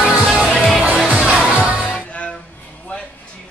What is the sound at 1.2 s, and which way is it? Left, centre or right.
Music, centre.